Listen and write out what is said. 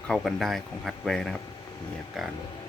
เข้ากันได้ของฮาร์ดแวร์นะครับ มีอาการ